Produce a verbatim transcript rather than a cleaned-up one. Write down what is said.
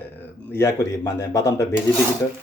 ইয়া করি, মানে বাদামটা ভেজে দেখি তো।